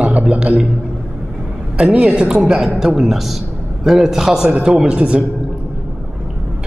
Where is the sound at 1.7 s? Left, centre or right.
Centre.